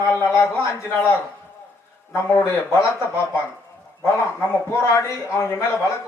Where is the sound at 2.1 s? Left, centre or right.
Left.